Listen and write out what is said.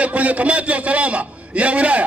Kwenye kamati ya usalama ya wilaya.